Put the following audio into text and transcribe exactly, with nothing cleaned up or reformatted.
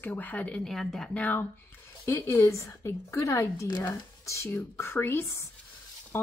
Go ahead and add that now. It is a good idea to crease.